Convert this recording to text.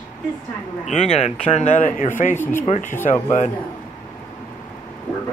This time around. You're gonna turn that at your face and squirt yourself, bud. We're